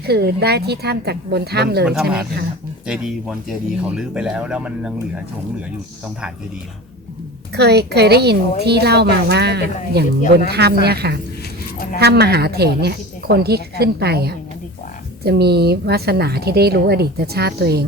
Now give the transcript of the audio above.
คือได้ที่ถ้ำจากบนถ้ำเลยใช่ไหมคะ เจดีย์บนเจดีย์เขารื้อไปแล้ว แล้วมันยังเหลือหลงเหลืออยู่ตรงฐานเจดีย์ครับ เคยได้ยินที่เล่ามาว่าอย่างบนถ้ำเนี่ยค่ะ ถ้ำมหาเถรเนี่ยคนที่ขึ้นไปอ่ะ จะมีวาสนาที่ได้รู้อดีตชาติตัวเอง